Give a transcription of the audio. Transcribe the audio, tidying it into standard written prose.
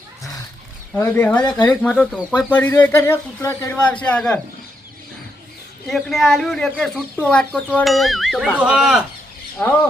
હવે બેહવા દે ઘડીક માં તો ટોકોય પડી રહ્યો, એક કૂતરા ચડવા આવશે આગળ. એકને આલ્યું ને એકને છૂટો વાટકો ચોડે તો. ડોહા. આવો.